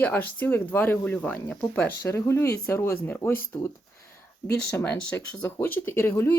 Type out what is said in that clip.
Аж цілих два регулювання. По-перше, регулюється розмір ось тут, більше-менше, якщо захочете, і регулюється.